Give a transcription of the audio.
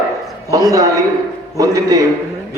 పొందాలి, పొందితే.